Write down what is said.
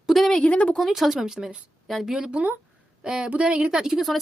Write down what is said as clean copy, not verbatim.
Bu denemeye girdiğimde bu konuyu çalışmamıştım henüz. Yani bu denemeye girdikten 2 gün sonra.